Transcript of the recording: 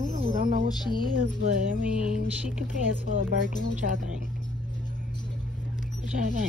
We don't know what she is, but I mean, she can pass for a Birkin. What y'all think? What y'all think?